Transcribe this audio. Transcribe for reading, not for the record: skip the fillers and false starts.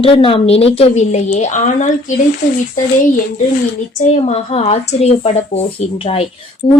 நாம் நினைக்கவில்லையே, ஆனால் கிடைத்து விட்டதே என்று நீ நிச்சயமாக ஆச்சரியப்பட போகின்றாய். உன்